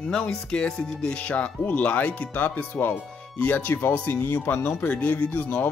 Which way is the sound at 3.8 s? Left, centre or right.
Left.